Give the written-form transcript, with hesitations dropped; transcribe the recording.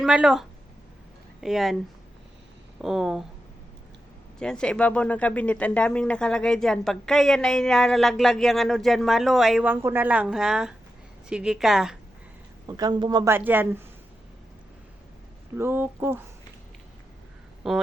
Malo. Ayan. Oh. Diyan sa ibabaw ng kabinet, ang daming nakalagay dyan. Pagka yan ay nalalaglag yung ano dyan, Malo, ay iwan ko na lang, ha. Sige ka. Huwag kang bumaba dyan. Loko. Oh.